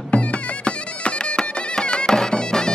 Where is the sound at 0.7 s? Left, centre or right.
Left.